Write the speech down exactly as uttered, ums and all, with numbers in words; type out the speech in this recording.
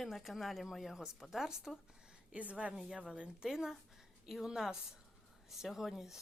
На каналі Моє Господарство. І з вами я, Валентина. І у нас сьогодні.